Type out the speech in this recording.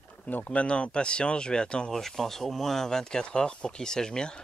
Donc maintenant, patience, je vais attendre, je pense, au moins 24 heures pour qu'il sèche bien.